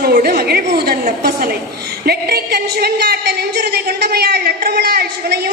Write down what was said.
மகிழ்பூதன் நப்பசலை நெற்றிக்கண் சிவன் காட்ட நெஞ்சுறுதி கொண்டமையால் நற்றமிழால் சிவனையும்.